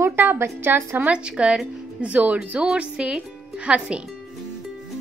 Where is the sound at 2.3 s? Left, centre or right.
Centre.